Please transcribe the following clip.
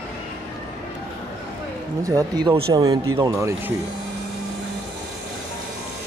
而且它滴到下面，滴到哪里去？